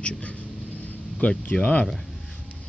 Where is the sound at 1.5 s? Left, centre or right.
Left.